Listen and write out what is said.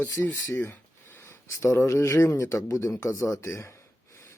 Оці всі старорежимні, так будемо казати.